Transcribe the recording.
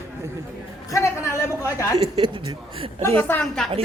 แค่ในขนาดเลย บ่ก่ออาจ๋ารย์ แล้วก็สร้างกะ